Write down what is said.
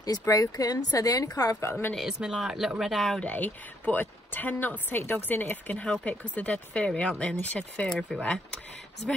is broken. So the only car I've got at the minute is my like little red Audi, but I tend not to take dogs in it if I can help it because they're dead furry, aren't they? And they shed fur everywhere.